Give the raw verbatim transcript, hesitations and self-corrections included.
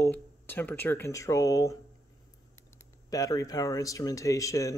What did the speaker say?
Temperature control, battery power instrumentation.